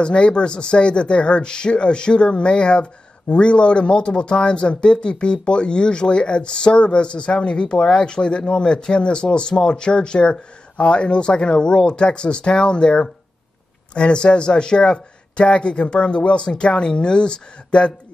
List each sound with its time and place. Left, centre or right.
0.0 s speech: left